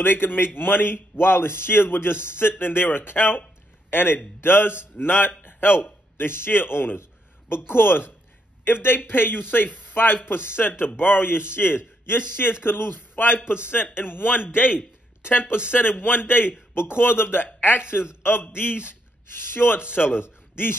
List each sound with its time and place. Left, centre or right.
0.0 s a man's voice: left
5.4 s a sound: left
6.1 s a man's voice: left
15.7 s speech: left
16.7 s a man's voice: left